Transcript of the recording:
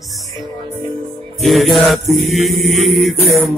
Και γιατί δεν